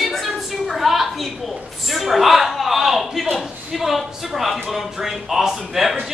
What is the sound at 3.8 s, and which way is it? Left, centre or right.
Music, centre.